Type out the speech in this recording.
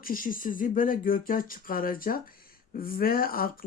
Kişi sizi böyle göke çıkaracak ve